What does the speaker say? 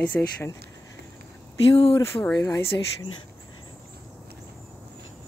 Beautiful realization.